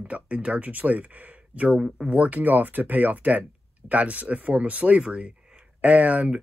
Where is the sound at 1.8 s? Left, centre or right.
Centre.